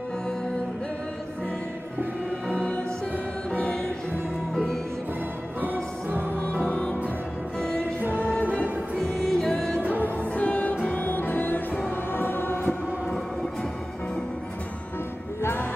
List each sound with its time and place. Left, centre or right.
2.5 s music: left
5.6 s music: right
6.4 s music: left
8.5 s music: right
9.0 s music: centre
9.8 s music: right
10.3 s music: left
12.6 s music: centre